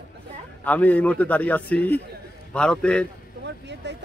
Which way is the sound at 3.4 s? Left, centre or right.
Right.